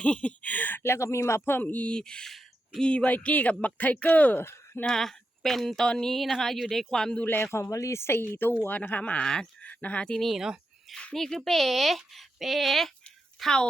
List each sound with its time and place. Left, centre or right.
0.0 s speech: left
0.8 s speech: left
1.6 s speech: left
1.9 s speech: centre
4.4 s speech: left
4.9 s speech: centre
7.2 s speech: left
7.5 s speech: left
8.3 s a woman's voice: left
9.2 s speech: centre
9.6 s speech: left
10.2 s speech: centre